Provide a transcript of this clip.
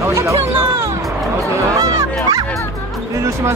나오세요. 뒤 조심하세요.